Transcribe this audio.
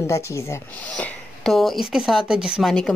चीज़ है। तो इसके साथ जिस्मानी।